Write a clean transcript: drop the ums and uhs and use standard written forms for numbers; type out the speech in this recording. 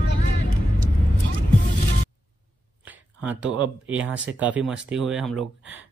हाँ, तो अब यहाँ से काफ़ी मस्ती हुए हम लोग।